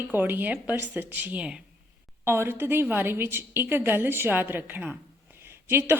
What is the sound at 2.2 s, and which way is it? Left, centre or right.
A woman's voice, right.